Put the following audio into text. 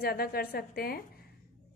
ज़्यादा कर सकते हैं।